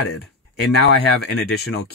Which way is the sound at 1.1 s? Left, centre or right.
Left.